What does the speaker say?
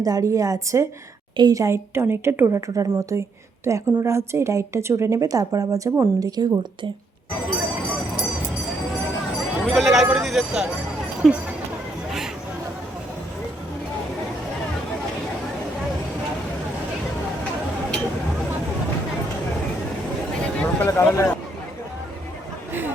দাঁড়িয়ে আছে। এই রাইডটা অনেকটা টোরা টোরার মতোই। তো এখন ওরা হচ্ছে এই রাইডটা চড়ে নেবে, তারপর আবার যাবো অন্যদিকে ঘুরতে। গরমকালে গায়ে করে দিয়ে যেতে।